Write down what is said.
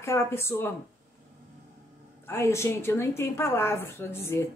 Aquela pessoa... Ai, gente, eu nem tenho palavras para dizer.